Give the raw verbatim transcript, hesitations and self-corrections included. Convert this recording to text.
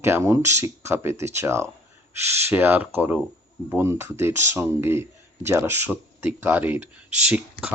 কেমন শিক্ষা পেতে চাও? শেয়ার করো বন্ধুদের সঙ্গে যারা সত্যিকারের শিক্ষা।